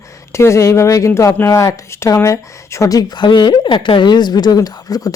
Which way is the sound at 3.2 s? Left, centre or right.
Left.